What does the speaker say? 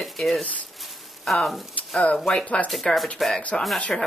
It is a white plastic garbage bag, so I'm not sure how